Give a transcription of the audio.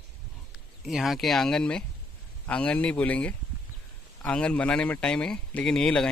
यहाँ के आंगन में, आंगन नहीं बोलेंगे, आंगन बनाने में टाइम है, लेकिन यही लगाएंगे।